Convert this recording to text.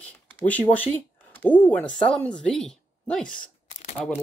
Wishiwashi. Ooh, and a Salamence V. Nice. I would